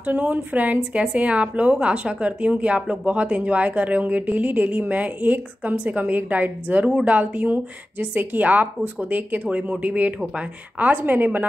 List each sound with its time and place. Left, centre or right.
0.0 s a woman's voice: right